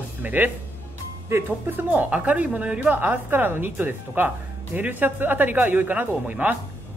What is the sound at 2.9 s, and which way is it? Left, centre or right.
Speech, right.